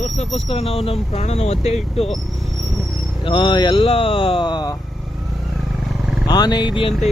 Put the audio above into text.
ತೋರ್ಸೋಕ್ಕೋಸ್ಕರ ನಾವು ನಮ್ಮ ಪ್ರಾಣನ ಒತ್ತೆ ಇಟ್ಟು ಎಲ್ಲ ಆನೆ ಇದೆಯಂತೆ.